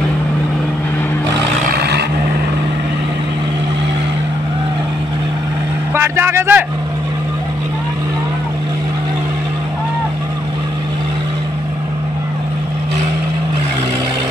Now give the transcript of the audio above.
बैठ जा आगे से।